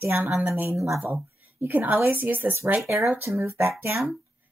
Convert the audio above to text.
down on the main level. You can always use this right arrow to move back down.